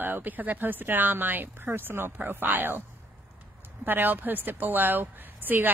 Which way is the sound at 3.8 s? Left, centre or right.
Right.